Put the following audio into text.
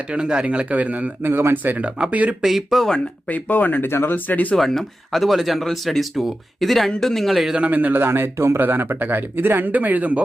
പാറ്റേണും കാര്യങ്ങളൊക്കെ വരുന്നത് നിങ്ങൾക്ക് മനസ്സിലായിട്ടുണ്ടാകും. അപ്പോൾ ഈ ഒരു പേപ്പർ വൺ ഉണ്ട്, ജനറൽ സ്റ്റഡീസ് 1ഉം അതുപോലെ ജനറൽ സ്റ്റഡീസ് 2ഉം, ഇത് രണ്ടും നിങ്ങൾ എഴുതണം എന്നുള്ളതാണ് ഏറ്റവും പ്രധാനപ്പെട്ട കാര്യം. ഇത് രണ്ടും എഴുതുമ്പോൾ